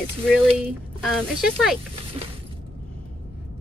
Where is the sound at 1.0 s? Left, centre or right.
Centre.